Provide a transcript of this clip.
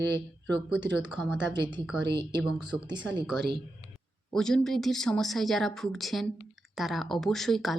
রোগ প্রতিরোধ ক্ষমতা বৃদ্ধি করে এবং শক্তিশালী করে। ওজন বৃদ্ধির সমস্যায় যারা ভুগছেন তারা অবশ্যই কালো।